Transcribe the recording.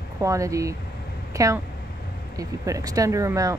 quantity, count. If you put extender amount,